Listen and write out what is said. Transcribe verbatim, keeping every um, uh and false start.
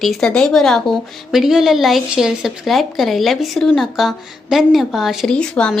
सदैव राहो. व्हिडिओला like, share, subscribe करायला विसरू नका. धन्यवाद. श्री स्वामी.